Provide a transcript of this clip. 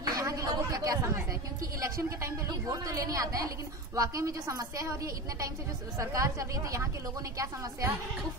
यहाँ के लोगों का क्या समस्या है, क्योंकि इलेक्शन के टाइम पे लोग वोट तो लेने आते हैं, लेकिन वाकई में जो समस्या है और ये इतने टाइम से जो सरकार चल रही है तो यहाँ के लोगों ने क्या समस्या को।